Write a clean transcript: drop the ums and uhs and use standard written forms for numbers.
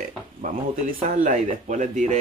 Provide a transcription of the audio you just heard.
Vamos a utilizarla y después les diré.